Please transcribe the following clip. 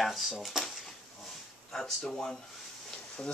So that's the one for the